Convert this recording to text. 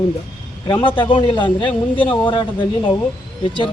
ಕ್ರಮ ತಗೊಂಡಿಲ್ಲ ಅಂದರೆ ಮುಂದಿನ ಹೋರಾಟದಲ್ಲಿ ನಾವು ಎಚ್ಚರಿಕೆ.